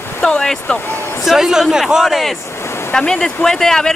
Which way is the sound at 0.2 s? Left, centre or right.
Centre.